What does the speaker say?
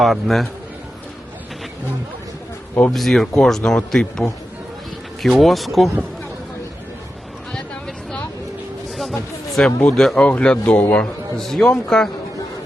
Ладне. Обзір кожного типу кіоску. Це буде оглядова зйомка.